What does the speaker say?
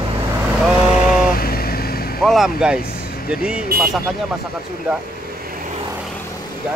Kolam guys. Jadi masakannya masakan Sunda.